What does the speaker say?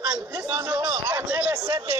And this No. I never said they.